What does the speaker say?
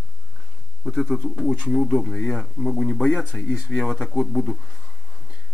Вот этот очень удобно. Я могу не бояться, если я вот так вот буду.